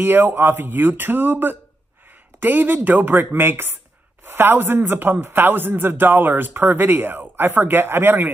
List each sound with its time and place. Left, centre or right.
0.0 s a man's voice: right